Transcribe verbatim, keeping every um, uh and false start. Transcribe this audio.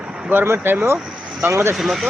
গরমের টাইমেও বাংলাদেশের মতো।